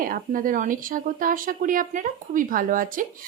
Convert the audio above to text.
আপনাদের অনেক স্বাগত। আশা করি আপনারা খুবই ভালো আছেন।